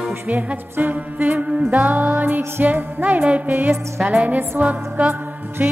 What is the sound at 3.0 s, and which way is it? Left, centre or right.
Music, right.